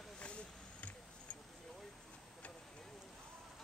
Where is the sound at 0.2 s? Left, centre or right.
Centre.